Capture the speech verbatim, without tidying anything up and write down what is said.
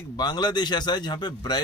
बांग्लादेश ऐसा है जहाँ पे।